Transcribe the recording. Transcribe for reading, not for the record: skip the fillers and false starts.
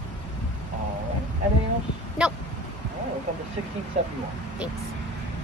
All right. Anything else? Nope. All right, we'll come to 1671. Thanks.